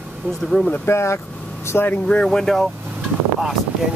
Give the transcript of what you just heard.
Here's the room in the back, sliding rear window. Awesome, Daniel.